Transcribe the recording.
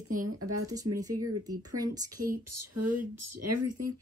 Thing about this minifigure with the prints, capes, hoods, everything.